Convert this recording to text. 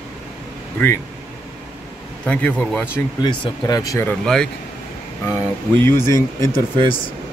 Green. Thank you for watching. Please subscribe, share and like. We're using interface.